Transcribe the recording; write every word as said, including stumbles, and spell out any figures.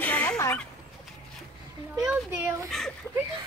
Vai lá. Meu Deus.